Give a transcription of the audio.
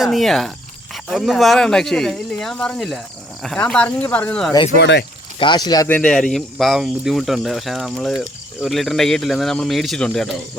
നീയാ ഒന്നും പറയണ്ട അക്ഷയ്. ഇല്ല, ഞാൻ പറഞ്ഞില്ല. ഞാൻ പറഞ്ഞെങ്കിൽ പറഞ്ഞു. ഗൈസ് പോട്ടെ, കാശില്ലാത്തതിന്റെ ആയിരിക്കും, പാവം ബുദ്ധിമുട്ടുണ്ട്. പക്ഷെ നമ്മൾ 1 ലിറ്ററിന്റെ കേട്ടില്ല, എന്നാൽ നമ്മൾ മേടിച്ചിട്ടുണ്ട് കേട്ടോ.